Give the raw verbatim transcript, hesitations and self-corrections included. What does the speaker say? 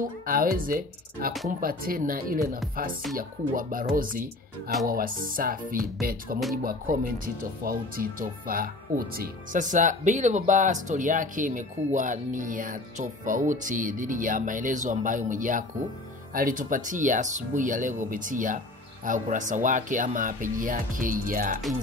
Aweze kumpa tena ile nafasi ya kuwa barozi wa Wasafi Bet kwa mujibu wa komenti tofauti tofauti. Sasa Bile Baba stori yake imekuwa ni ya tofauti dhidi ya maelezo ambayo Mwijaku alitupatia asubuhi ya leo kupitia ukurasa wake ama peji yake ya.